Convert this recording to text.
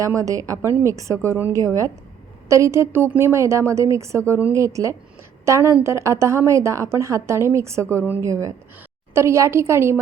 मैद्यामध्ये आपण मिक्स करून घेऊयात. तर इथे तूप मी मैद्यामध्ये मिक्स करून घेतलं आहे. त्यानंतर आता हा मैदा आपण हाताने मिक्स करून घेऊयात. तर या ठिकाणी.